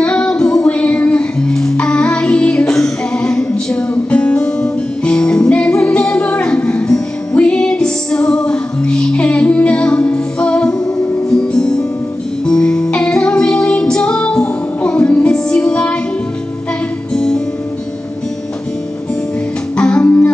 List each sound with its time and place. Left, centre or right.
0.0 s music: centre
17.1 s music: centre
19.8 s music: centre